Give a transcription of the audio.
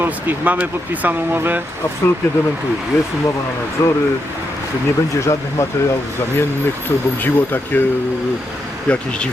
Polskich. Mamy podpisaną umowę. Absolutnie dementuję. Jest umowa na nadzory, nie będzie żadnych materiałów zamiennych, co budziło takie jakieś.